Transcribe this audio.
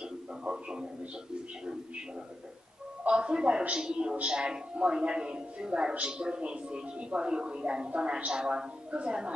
Tudtam kapcsolni a műszaki és a jogi ismereteket. A Fővárosi Bíróság, mai nevén Fővárosi Törvényszék Iparjogvédelmi Tanácsában közel.